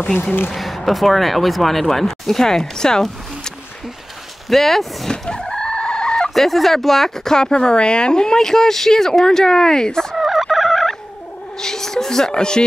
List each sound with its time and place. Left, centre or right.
0.5 s speech: centre
5.1 s chicken: centre
6.3 s speech: centre
10.1 s turkey: centre
11.6 s speech: centre